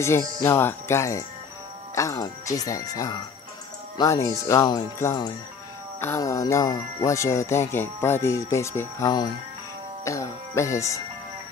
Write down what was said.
You know I got it. Oh, just like so. Money's going, flowing. I don't know what you're thinking, but these bitches be hoeing. Oh, bitches.